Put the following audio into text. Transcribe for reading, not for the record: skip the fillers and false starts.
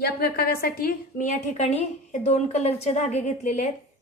या प्रकारासाठी मी या ठिकाणी हे दोन कलरचे धागे घेतलेले आहेत.